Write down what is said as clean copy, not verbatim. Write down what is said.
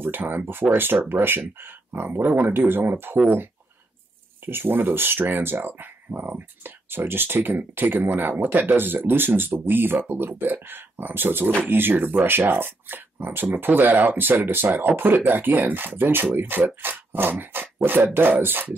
Over time, before I start brushing, what I want to do is I want to pull just one of those strands out. So I just taken one out. And what that does is it loosens the weave up a little bit, so it's a little easier to brush out. So I'm going to pull that out and set it aside. I'll put it back in eventually, but what that does is